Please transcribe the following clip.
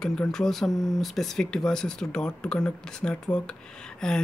Can control some specific devices to dot to connect this network, and